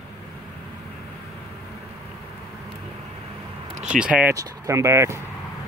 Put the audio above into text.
She's hatched, come back.